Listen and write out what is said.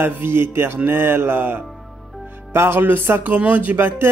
La vie éternelle. Par le sacrement du baptême,